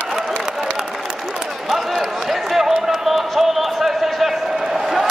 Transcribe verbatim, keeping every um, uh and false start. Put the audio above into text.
まず先制ホームランの長野久義選手です。